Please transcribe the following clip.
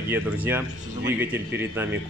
Дорогие друзья, двигатель перед нами.